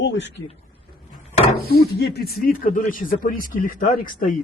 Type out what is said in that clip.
Колишки. Тут є підсвітка, до речі, запорізький ліхтарик стоїть.